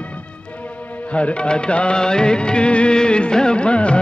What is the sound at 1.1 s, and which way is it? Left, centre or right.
Music, left.